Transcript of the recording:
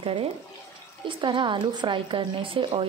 करें। इस तरह आलू फ्राई करने से ऑयल।